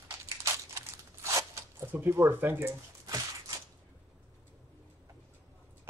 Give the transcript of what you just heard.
That's what people are thinking.